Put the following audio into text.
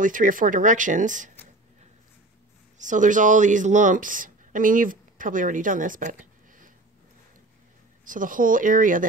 3 or 4 directions. So there's all these lumps. I mean, you've probably already done this, but so the whole area then.